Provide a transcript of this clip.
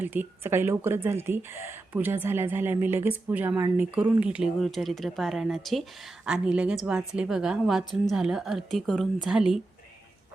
ती सकाळी लवकरच झाली ती पूजा. झाल्या झाल्या मी लगेच पूजा मांडणी करून घेतली गुरुचरित्र पारायणाची आणि लगेच वाचले बघा. वाचून झालं, आरती करून झाली.